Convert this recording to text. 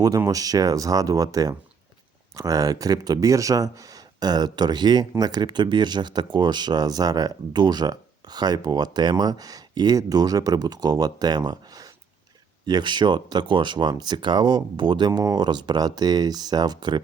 Будемо ще згадувати криптобіржа, торги на криптобіржах. Також зараз дуже хайпова тема і дуже прибуткова тема. Якщо також вам цікаво, будемо розбиратися в.